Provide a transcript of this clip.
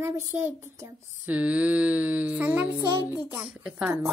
Bir şey diyeceğim. Süt. Sana bir şey diyeceğim. Efendim.